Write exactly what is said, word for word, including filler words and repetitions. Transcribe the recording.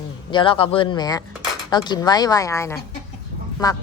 เดี๋ยวเราก็เบิ่นแหมเรากินไว้ไว้อายนะ มัก